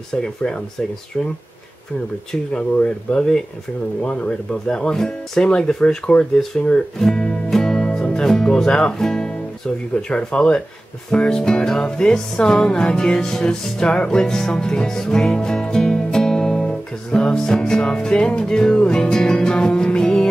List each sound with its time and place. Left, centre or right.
0.1 s music: centre
2.5 s music: centre
4.6 s music: centre
6.5 s speech: centre
11.1 s music: centre